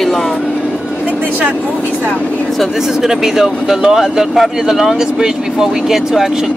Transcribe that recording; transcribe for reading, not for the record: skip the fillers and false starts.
Long. I think they shot movies out here. So this is going to be probably the longest bridge before we get to actually.